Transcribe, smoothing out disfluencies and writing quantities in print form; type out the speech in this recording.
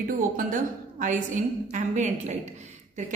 To open the eyes in ambient light. There